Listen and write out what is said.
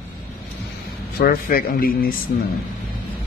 Perfect, ang linis na.